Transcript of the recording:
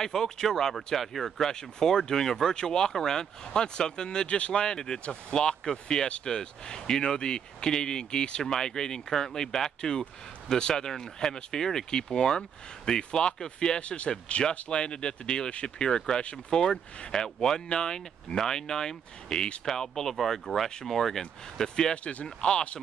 Hi folks, Joe Roberts out here at Gresham Ford doing a virtual walk around on something that just landed. It's a flock of Fiestas. You know the Canadian geese are migrating currently back to the southern hemisphere to keep warm. The flock of Fiestas have just landed at the dealership here at Gresham Ford at 1999 East Powell Boulevard, Gresham, Oregon. The Fiesta is an awesome